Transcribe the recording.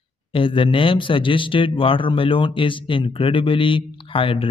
As the name suggested, watermelon is incredibly hydrating.